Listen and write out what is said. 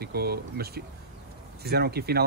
Mas fizeram aqui final.